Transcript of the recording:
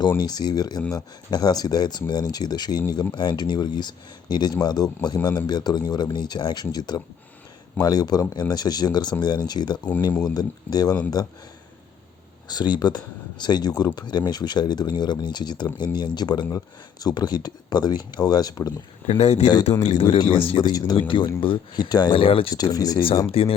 Tony Xavier എന്ന നഹാസ് ഹിദായത്ത് സംവിധാനം ചെയ്ത ഷെയ്ൻ നിഗം, ആന്റണി വർഗീസ്, നീരജ് മാധവ്, മഹിമ നമ്പ്യാർ തുടങ്ങിയവർ അഭിനയിച്ച ആക്ഷൻ ചിത്രം. മാളികപ്പുറം എന്ന ശശിശങ്കർ സംവിധാനം ചെയ്ത ഉണ്ണി മുകുന്ദൻ, ദേവനന്ദ, ശ്രീപദ്, സൈജു കുറുപ്പ്, രമേശ് പിഷാരടി തുടങ്ങിയവർ അഭിനയിച്ച ചിത്രം എന്നീ അഞ്ച് പടങ്ങൾ സൂപ്പർ ഹിറ്റ് പദവി അവകാശപ്പെടുന്നു. 2021-ൽ ഇതുവരെ റിലീസ് ചെയ്ത 209 ഹിറ്റായ മലയാള ചിത്രങ്ങളിൽ സാമ്പത്തിക.